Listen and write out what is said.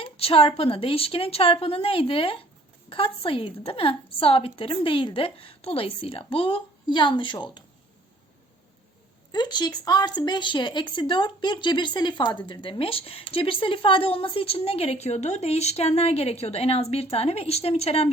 Çarpanı, değişkenin çarpanı neydi? Katsayıydı, değil mi? Sabit terim değildi. Dolayısıyla bu yanlış oldu. 3x artı 5y eksi 4 bir cebirsel ifadedir demiş. Cebirsel ifade olması için ne gerekiyordu? Değişkenler gerekiyordu, en az bir tane ve işlem içeren.